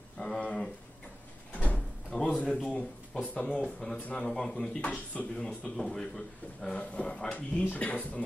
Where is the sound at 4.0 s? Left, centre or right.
Left.